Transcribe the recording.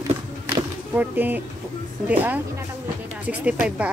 40, hindi ah. 65 ba?